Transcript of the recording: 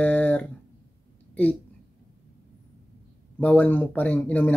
8, bawal mo pa rin inumin.